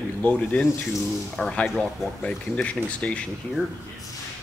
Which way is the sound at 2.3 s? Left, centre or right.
Centre.